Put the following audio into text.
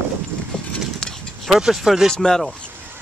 Purpose for this metal.